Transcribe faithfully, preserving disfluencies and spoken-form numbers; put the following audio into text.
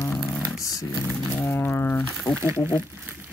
Let's see any more. Oh, oh, oh, oh.